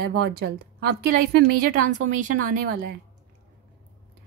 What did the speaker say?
है बहुत जल्द। आपकी लाइफ में मेजर ट्रांसफॉर्मेशन आने वाला है।